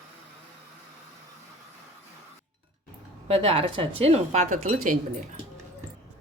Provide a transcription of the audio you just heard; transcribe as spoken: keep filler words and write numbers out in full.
இப்போ அதை அரைச்சாச்சு. நம்ம பாத்திரத்தில் சேஞ்ச் பண்ணிடலாம்.